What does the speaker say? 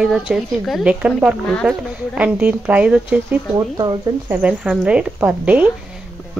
ఇది వచ్చేసి Deccan park resort and దీని ప్రైస్ వచ్చేసి 4700 పర్ డే.